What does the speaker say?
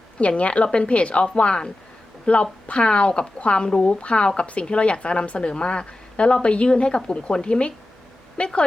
อย่างเงี้ยเราเป็น Page of Wands เรา proud กับความรู้ proud กับสิ่งที่เราอยากจะนำเสนอมาก แล้วเราไปยื่นให้กับกลุ่มคนที่ไม่เคย